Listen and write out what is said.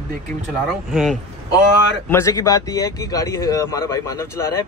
देख के भी चला रहा हूँ। और मजे की बात यह है कि गाड़ी हमारा भाई मानव चला रहा है।